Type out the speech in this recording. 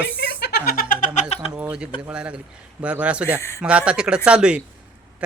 हा, हिला माझं तोंड जिभले पळायला लागली. बरं बरं, असू द्या. मग आता तिकडं चालू आहे.